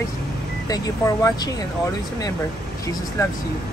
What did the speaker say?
Thank you for watching and always remember, Jesus loves you.